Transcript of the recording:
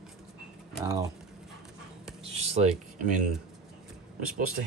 Now, it's just like, I mean, we're supposed to